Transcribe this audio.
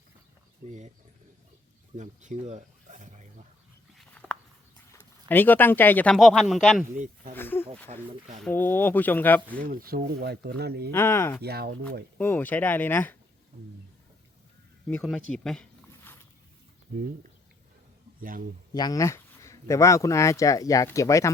นี่น้ำเชื่ออะไรวะ อันนี้ก็ตั้งใจจะทำพ่อพันธุ์เหมือนกัน อันนี้ท่านพ่อพันธุ์เหมือนกัน โอ้ผู้ชมครับ อันนี้มันสูงกว่าตัวนั้นอีกยาวด้วย โอ้ใช้ได้เลยนะ อืม มีคนมาจีบไหม อืมยัง ยังนะ แต่ว่าคุณอาจะอยากเก็บไว้ทำ